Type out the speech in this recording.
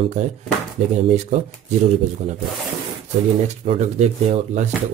का है, लेकिन हमें इसका 0 रुपये चुकाना पड़ा। चलिए नेक्स्ट प्रोडक्ट देखते हैं और लास्ट।